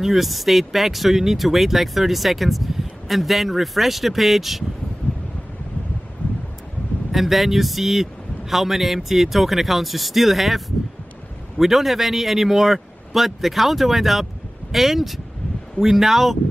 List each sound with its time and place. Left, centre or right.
0.0 s speech: centre
6.2 s a sound: left
7.1 s speech: centre